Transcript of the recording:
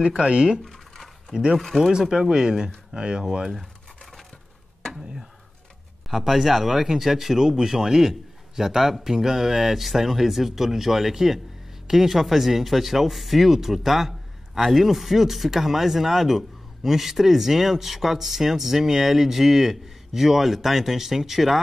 Ele cair e depois eu pego ele. Aí, ó, o óleo. Aí, ó. Rapaziada, agora que a gente já tirou o bujão ali, já tá pingando, saindo o resíduo todo de óleo aqui. O que a gente vai fazer? A gente vai tirar o filtro, tá? Ali no filtro fica armazenado uns 300, 400 ml de óleo, tá? Então a gente tem que tirar.